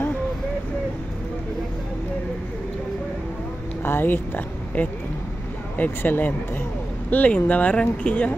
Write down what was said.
Ahí está, esto. Excelente. Linda Barranquilla.